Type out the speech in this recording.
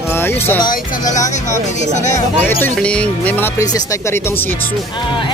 Ayos ah. Babae sa lalaki, mabilisan na yan. Oh, ito yung morning. May mga princess type ka rito ang Shih Tzu.